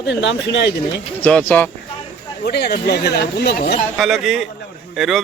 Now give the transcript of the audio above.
নাম শুনে আইদিনে। চ চ। ওটা একটা ব্লগ হয়ে যাবে, বন্ধ কর। হলো কি?